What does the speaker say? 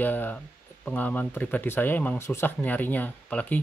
Ya, pengalaman pribadi saya emang susah nyarinya, apalagi.